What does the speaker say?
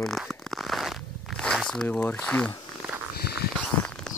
Ролик для своего архива.